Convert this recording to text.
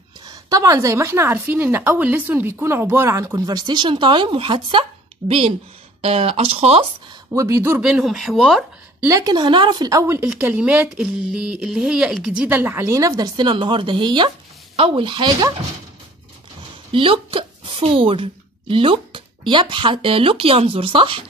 طبعا زي ما إحنا عارفين ان أول lesson بيكون عبارة عن conversation time، محادثة بين أشخاص وبيدور بينهم حوار. لكن هنعرف الأول الكلمات اللي هي الجديدة اللي علينا في درسنا النهاردة. هي أول حاجة look for، look يبحث، look ينظر، صح؟